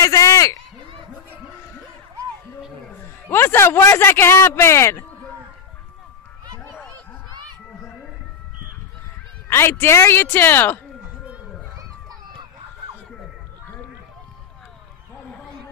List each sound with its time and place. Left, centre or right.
0.0 s a man's voice: left
3.3 s speech: left
9.5 s speech: left
11.7 s a sound: right